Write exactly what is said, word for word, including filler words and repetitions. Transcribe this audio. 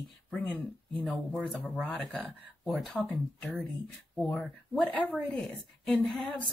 bringing, you know, words of erotica or talking dirty or whatever it is, and have